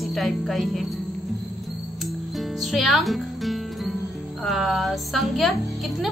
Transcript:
Type का ही है। श्रेयांक, संज्ञा कितने